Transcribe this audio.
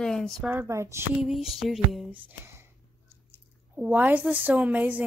Inspired by Chibi Studios. Why is this so amazing?